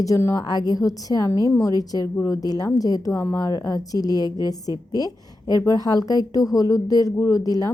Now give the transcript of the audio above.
এই জন্য আগে হচ্ছে আমি মরিচের গুঁড়ো দিলাম, যেহেতু আমার chilli egg recipe. এরপর হালকা একটু হলুদের গুঁড়ো দিলাম।